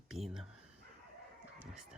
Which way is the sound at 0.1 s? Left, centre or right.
Centre.